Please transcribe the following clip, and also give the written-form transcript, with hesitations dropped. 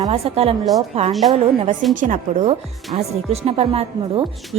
వనవాస కాలంలో పాండవులు నివసించినప్పుడు ఆ శ్రీకృష్ణ పరమాత్ముడు.